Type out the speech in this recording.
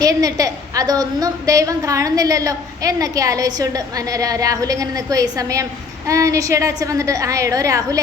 എന്നിട്ട് അതൊന്നും ദൈവം കാണുന്നില്ലല്ലോ എന്നൊക്കെ ആലോചിച്ചുകൊണ്ട് രാഹുൽ ഇങ്ങനെ നിൽക്കുക. ഈ സമയം നിഷയുടെ അച്ഛൻ വന്നിട്ട്, ആ എടോ രാഹുലേ.